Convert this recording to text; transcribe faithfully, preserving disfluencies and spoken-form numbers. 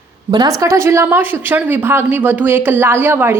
બનાસકાંઠા જિલ્લામાં શિક્ષણ વિભાગની વધુ એક લાલિયાવાડી.